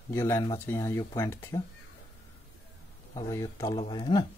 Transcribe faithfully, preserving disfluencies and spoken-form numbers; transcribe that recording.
यो लाइनमा चाहिँ यहाँ यो पोइन्ट थियो, अब यो तल भयो हैन।